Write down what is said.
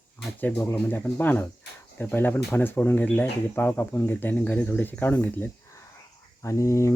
आजच्या ब्लॉगमध्ये आपण पाहणार आहोत. तर पहिला आपण फणस फोडून घेतला आहे, त्याचे पाव कापून घेतले आणि घरी थोडेसे काढून घेतलेत आणि.